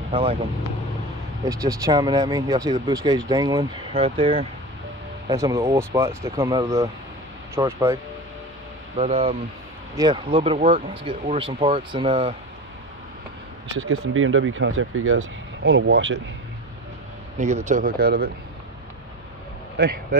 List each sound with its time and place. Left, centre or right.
0.1 s speech: right
5.3 s speech: centre
8.9 s speech: right
13.8 s speech: right
17.4 s speech: right
19.8 s speech: right